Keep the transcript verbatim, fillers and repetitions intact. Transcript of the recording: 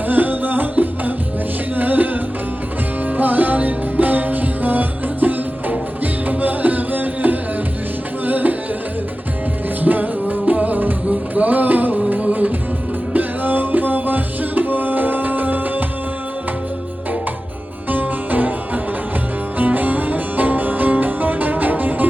Daha gitmem peşine. Hayalimden çık artık, girme benim düşüme. Gitme Allah'ından, bela alma başıma.